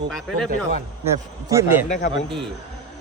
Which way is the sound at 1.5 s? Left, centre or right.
Centre.